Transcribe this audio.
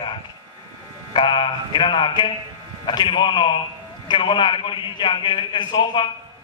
Ka ira nake, lakini bono kerogo nare korigia kiange esofa.